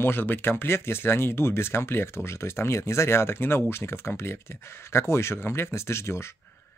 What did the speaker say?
Может быть комплект, если они идут без комплекта уже? То есть там нет ни зарядок, ни наушников в комплекте. Какую еще комплектность ты ждешь?